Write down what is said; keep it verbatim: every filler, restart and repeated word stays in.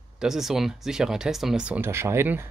Das ist so ein sicherer Test, um das zu unterscheiden.